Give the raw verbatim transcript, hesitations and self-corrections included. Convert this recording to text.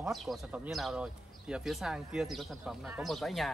Hot của sản phẩm như nào rồi. Thì ở phía xa kia thì có sản phẩm là có một dãy nhà.